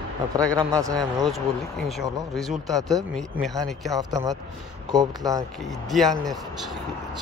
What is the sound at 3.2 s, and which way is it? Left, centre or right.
Speech, centre.